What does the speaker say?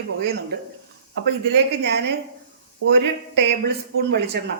പുകയുന്നുണ്ട്. അപ്പോൾ ഇതിലേക്ക് ഞാൻ 1 ടേബിൾ സ്പൂൺ വെളിച്ചെണ്ണ.